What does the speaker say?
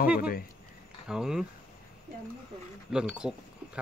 ก็เลย เอา ล้นครก